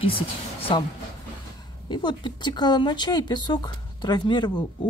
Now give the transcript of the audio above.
Писать сам. И вот подтекала моча, и песок травмировал.